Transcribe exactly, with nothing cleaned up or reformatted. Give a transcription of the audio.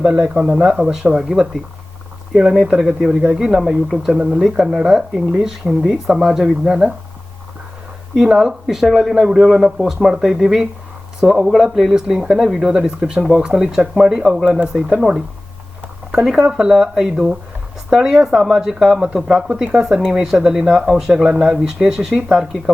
Bell ಐಕಾನನ್ನು ಅವಶ್ಯವಾಗಿ ಒತ್ತಿ. ಏಳನೇ ತರಗತಿಯವರಿಗಾಗಿ ನಮ್ಮ ಯೂಟ್ಯೂಬ್ ಚಾನಲ್ನಲ್ಲಿ ಕನ್ನಡ, ಇಂಗ್ಲೀಷ್, ಹಿಂದಿ, ಸಮಾಜ ವಿಜ್ಞಾನ ಈ ನಾಲ್ಕು ವಿಷಯಗಳಲ್ಲಿನ ವಿಡಿಯೋಗಳನ್ನು ಪೋಸ್ಟ್ ಮಾಡ್ತಾ ಇದ್ದೀವಿ. ಸೊ ಅವುಗಳ ಪ್ಲೇಲಿಸ್ಟ್ ಲಿಂಕನ್ನು ವಿಡಿಯೋದ ಡಿಸ್ಕ್ರಿಪ್ಷನ್ ಬಾಕ್ಸ್ನಲ್ಲಿ ಚೆಕ್ ಮಾಡಿ, ಅವುಗಳನ್ನು ಸಹಿತ ನೋಡಿ. ಕಲಿಕಾ ಫಲ ಐದು: ಸ್ಥಳೀಯ ಸಾಮಾಜಿಕ ಮತ್ತು ಪ್ರಾಕೃತಿಕ ಸನ್ನಿವೇಶದಲ್ಲಿನ ಅಂಶಗಳನ್ನು ವಿಶ್ಲೇಷಿಸಿ ತಾರ್ಕಿಕ.